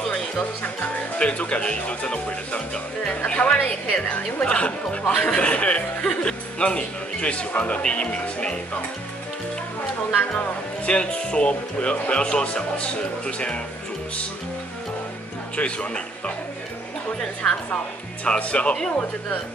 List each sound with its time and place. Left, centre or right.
0.6 s a woman's voice: left
10.9 s a woman's voice: centre
15.5 s a woman's voice: left
17.4 s speech: centre
18.2 s a woman's voice: left